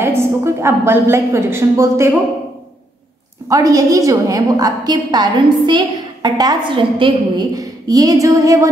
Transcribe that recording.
जिसको आप bulb like projection बोलते हो। और यही जो है वो आपके पेरेंट्स से अटैच रहते हुए ये जो है वह।